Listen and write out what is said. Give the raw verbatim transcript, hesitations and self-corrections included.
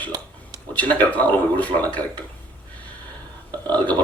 ஒரு சின்ன கேரக்டர் தான், ரொம்ப பியூட்டிஃபுல்லான கேரக்டர். அதுக்கப்புறம்.